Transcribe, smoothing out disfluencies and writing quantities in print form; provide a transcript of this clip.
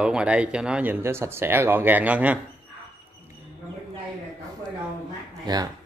Ở ngoài đây cho nó nhìn cho sạch sẽ gọn gàng hơn ha. Rồi bên đây là chỗ phơi đồ mát mẻ. Dạ.